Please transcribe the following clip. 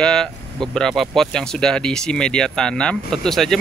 Beberapa pot yang sudah diisi media tanam. Tentu saja.